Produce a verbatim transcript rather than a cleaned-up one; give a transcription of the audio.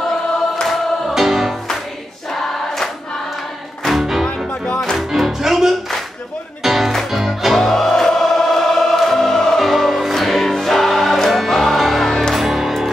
Gentlemen.